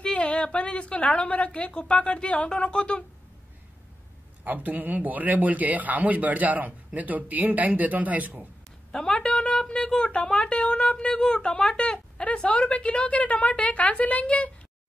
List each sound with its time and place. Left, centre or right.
0.0 s a woman's voice: left
4.5 s a man's voice: right
8.9 s a woman's voice: centre